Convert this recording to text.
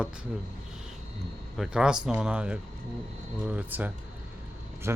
Прекрасно вона, як це. Вже.